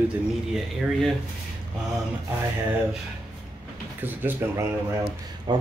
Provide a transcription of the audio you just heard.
The media area. I have, because it's just been running around.